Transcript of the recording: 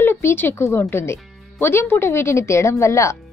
పీచు ఎక్కువగా ఉంటుంది. ఉదయం పూట వీటిని తినడం వల్ల